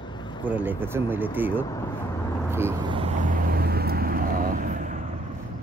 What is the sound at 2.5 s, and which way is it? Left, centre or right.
Vehicle, centre.